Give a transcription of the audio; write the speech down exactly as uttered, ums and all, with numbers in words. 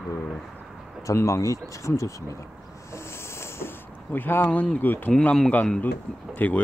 그 전망이 참 좋습니다. 뭐 향은 그 동남간도 되고요.